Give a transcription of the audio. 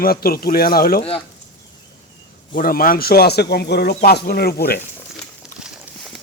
মাত্র তুলে আনা হলো। গোটার মাংস আছে কম করে হলো 5 মনের উপরে।